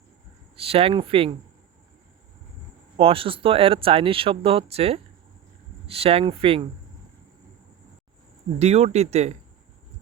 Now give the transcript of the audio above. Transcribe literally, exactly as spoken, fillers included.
শ্যাংফিং। অসুস্থ এর চাইনিজ শব্দ হচ্ছে শ্যাংফিং। ডিউটিতে।